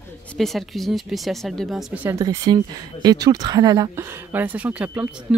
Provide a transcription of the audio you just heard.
Spécial cuisine, spécial salle de bain, spécial dressing et tout le tralala. Voilà, sachant qu'il y a plein de petites